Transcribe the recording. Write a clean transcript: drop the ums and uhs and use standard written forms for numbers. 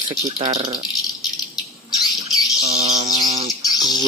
Sekitar